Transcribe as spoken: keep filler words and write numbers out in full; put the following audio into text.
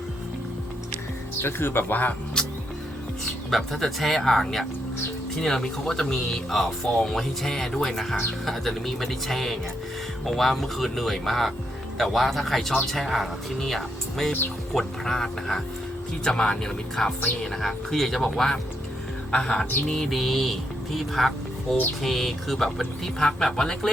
ก็คือแบบว่า แบบถ้าจะแช่อ่างเนี่ย ที่เนรมิตเขาก็จะมีเอ่อฟองไว้ให้แช่ด้วยนะคะ อาจารย์มี่ไม่ได้แช่ไงเพราะว่าเมื่อคืนเหนื่อยมาก แต่ว่าถ้าใครชอบแช่อ่างที่เนี่ยไม่ควรพลาดนะคะ ที่จะมาเนรมิตคาเฟ่นะคะ คืออยากจะบอกว่า อาหารที่นี่ดีที่พักโอเค คือแบบเป็นที่พักแบบว่าเล็ก